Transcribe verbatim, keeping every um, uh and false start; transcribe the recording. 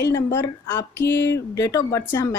Number आपकी date of birth से हम।